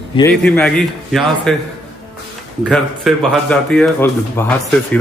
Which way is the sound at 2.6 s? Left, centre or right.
Centre.